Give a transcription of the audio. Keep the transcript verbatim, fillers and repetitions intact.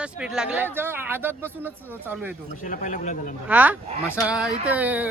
Speed लागले. आदात बसूनच चालू आहे तो. हा. मसा इथे.